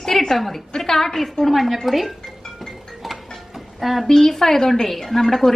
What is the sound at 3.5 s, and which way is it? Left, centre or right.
Music, centre.